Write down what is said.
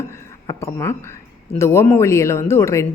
அப்புறமா இந்த ஓமவல்லி இலை வந்து ஒரு 2